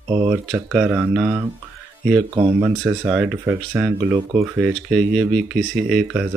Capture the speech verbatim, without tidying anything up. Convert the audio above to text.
और चक्कर आना, ये कॉमन से साइड इफ़ेक्ट्स हैं ग्लूकोफेज के। ये भी किसी एक हज़ार।